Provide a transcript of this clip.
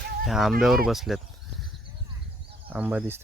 ह्या आंब्यावर बसल्यात. आंबा दिसतो.